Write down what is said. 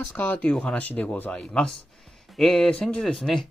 ますかというお話でございます。先日ですね、